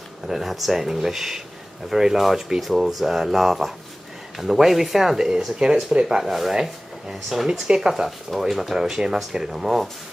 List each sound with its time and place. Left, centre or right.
0.3 s speech: centre
8.3 s speech: centre